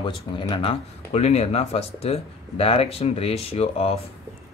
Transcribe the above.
வச்சுக்கோங்க. என்னென்னா கொலினியர்னா first direction ratio of